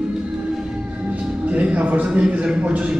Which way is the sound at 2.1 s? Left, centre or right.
Right.